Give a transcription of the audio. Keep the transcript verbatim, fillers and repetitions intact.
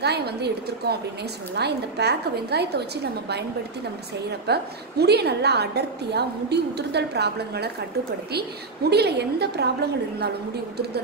வெங்காயம் வந்து எடுத்திருக்கோம் அப்படின்னே சொல்லலாம். இந்த பேக்கை வெங்காயத்தை வச்சு நம்ம பயன்படுத்தி நம்ம செய்கிறப்ப முடியை நல்லா அடர்த்தியாக முடி உதிர்தல் ப்ராப்ளங்களை கட்டுப்படுத்தி முடியில் எந்த ப்ராப்ளங்கள் இருந்தாலும் முடி உதிர்தல்.